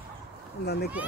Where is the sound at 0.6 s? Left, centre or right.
Left.